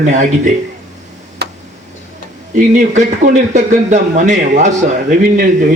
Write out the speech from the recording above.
ಆಗಿದೆ. ಈಗ ನೀವು ಕಟ್ಕೊಂಡಿರ್ತಕ್ಕಂಥ ಮನೆ ವಾಸ ರೆವಿನ್ಯೂ.